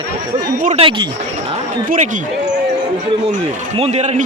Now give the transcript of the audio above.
ওই উপরটাই কি? উপরে কি? উপরে মন্দির। মন্দির আর।